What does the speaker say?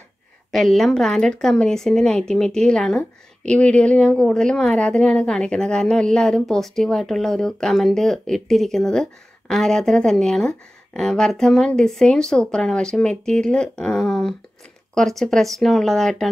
അപ്പോൾ എല്ലാം branded കമ്പനീസിന്റെ nightie മെറ്റീരിയലാണ്. ഈ വീഡിയോയിൽ ഞാൻ കൂടുതലും ആരാധനയാണ് കാണിക്കുന്നത്. കാരണം എല്ലാവരും പോസിറ്റീവായിട്ടുള്ള ഒരു കമൻറ്റ് ഇട്ടിരിക്കുന്നത് ആരാധന തന്നെയാണ്. വർദ്ധമാൻ ഡിസൈൻ സൂപ്പറാണ്, പക്ഷേ മെറ്റീരിയൽ കുറച്ച് പ്രശ്നമുള്ളതായിട്ടാണ്.